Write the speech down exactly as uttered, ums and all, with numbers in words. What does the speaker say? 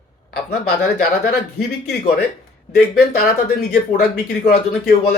আপনার বাজারে যারা যারা ঘি বিক্রি করে দেখবেন তারা তাদের নিজের প্রোডাক্ট বিক্রি করার জন্য কেউ বলে।